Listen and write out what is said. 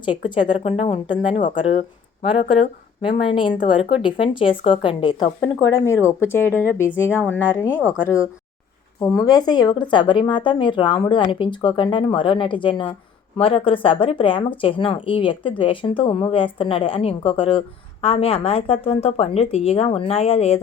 చెక్కు చెదరకుండా ఉంటుందని ఒకరు, మరొకరు మిమ్మల్ని ఇంతవరకు డిఫెండ్ చేసుకోకండి, తప్పును కూడా మీరు ఒప్పు చేయడంలో బిజీగా ఉన్నారని ఒకరు. ఉమ్ము వేసే యువకుడు శబరిమాత మీరు రాముడు అనిపించుకోకండి అని మరో నెటిజన్, మరొకరు శబరి ప్రేమకు చిహ్నం, ఈ వ్యక్తి ద్వేషంతో ఉమ్ము వేస్తున్నాడు అని ఇంకొకరు, ఆమె అమాయకత్వంతో పండ్లు తియ్యగా ఉన్నాయా లేదా.